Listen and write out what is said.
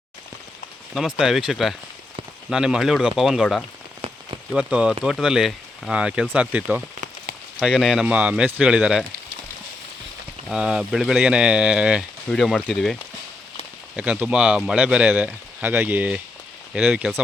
ನಮಸ್ತೆ ವೀಕ್ಷಕರೇ, ನಾನು ನಿಮ್ಮ ಹಳ್ಳಿ ಹುಡುಗ ಪವನ್ ಗೌಡ. ಇವತ್ತು ತೋಟದಲ್ಲಿ ಕೆಲಸ ಆಗ್ತಿತ್ತು. ಹಾಗೆಯೇ ನಮ್ಮ ಮೇಸ್ತ್ರಿಗಳಿದ್ದಾರೆ. ಬೆಳಗ್ಗೆನೇ ವೀಡಿಯೋ ಮಾಡ್ತಿದ್ದೀವಿ, ಯಾಕಂದ್ರೆ ತುಂಬ ಮಳೆ ಬೇರೆ ಇದೆ. ಹಾಗಾಗಿ ಎಲ್ಲರೂ ಕೆಲಸ.